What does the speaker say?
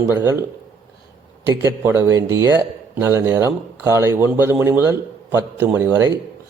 நண்பர்கள் டிக்கெட் போட வேண்டிய நல்ல நேரம் காலை 9 மணி முதல் 10 மணி வரை.